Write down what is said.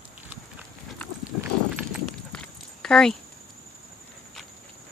Curry.